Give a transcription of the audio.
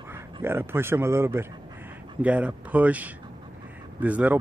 Gotta push him a little bit. Gotta push this little